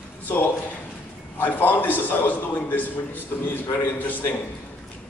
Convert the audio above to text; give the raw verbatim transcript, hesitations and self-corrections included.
So I found this as I was doing this, which to me is very interesting.